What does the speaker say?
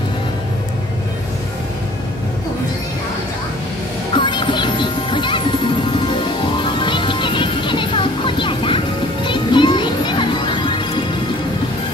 공주를 넣어줘. 코디 체인지 도전! 프리티켓을 스캔해서 코디하자. 프리페어 액세서리.